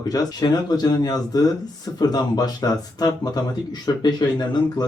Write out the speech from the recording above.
Bakacağız. Şenol Hoca'nın yazdığı Sıfırdan Başla Start Matematik 3-4-5 yayınlarının.